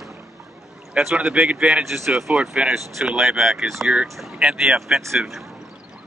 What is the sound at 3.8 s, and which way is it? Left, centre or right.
Speech, right.